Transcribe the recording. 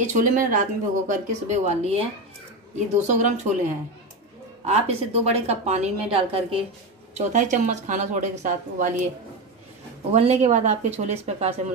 ये छोले मैंने रात में भिगो करके सुबह उबाल लिए हैं। ये 200 ग्राम छोले हैं। आप इसे 2 बड़े कप पानी में डाल करके चौथाई चम्मच खाना सोडे के साथ उबालिए। उबलने के बाद आपके छोले इस प्रकार से।